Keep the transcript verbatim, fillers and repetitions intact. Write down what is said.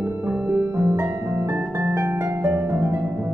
(no speech)